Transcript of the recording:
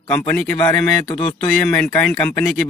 Company के बारे में। तो दोस्तों ये मैनकाइंड कंपनी की।